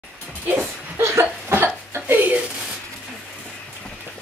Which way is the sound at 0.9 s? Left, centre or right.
Right.